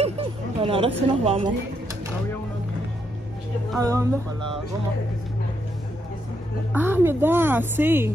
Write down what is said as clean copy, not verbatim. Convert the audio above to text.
Bueno, ahora sí nos vamos. ¿A dónde? Para la goma. Ah, verdad, sí.